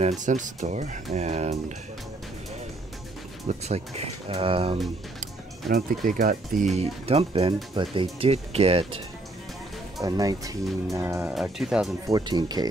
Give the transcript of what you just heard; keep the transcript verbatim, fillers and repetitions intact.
Cent store, and looks like um, I don't think they got the dump bin, but they did get a nineteen uh, a two thousand fourteen case.